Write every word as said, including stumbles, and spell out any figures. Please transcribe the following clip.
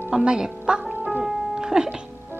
엄마 예뻐?